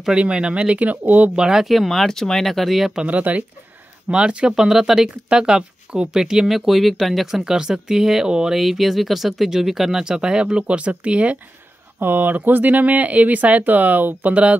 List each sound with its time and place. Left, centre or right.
0.2 s speech: right
1.3 s speech: centre
3.1 s speech: right
4.6 s speech: centre
8.5 s speech: centre; by 11.3 s right
12.0 s speech: right